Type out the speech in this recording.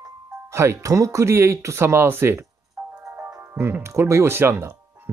はい、トムクリエイトサマーセール。うん、これもよう知らんな。